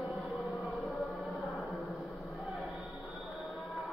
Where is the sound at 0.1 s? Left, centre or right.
Centre.